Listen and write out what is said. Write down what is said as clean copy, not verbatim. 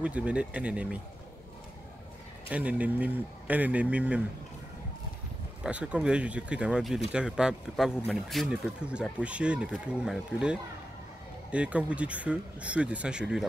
Vous devenez un ennemi. Un ennemi, un ennemi même. Parce que quand vous avez Jésus-Christ dans votre vie, le diable ne peut pas vous manipuler, ne peut plus vous approcher, ne peut plus vous manipuler. Et quand vous dites feu, feu descend chez lui là.